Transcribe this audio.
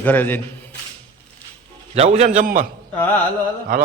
ઘરે જઈને જવું છે ને જમવા? હા, હાલો હાલો. હાલો.